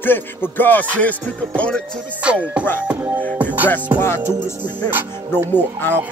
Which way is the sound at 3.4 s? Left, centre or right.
Centre.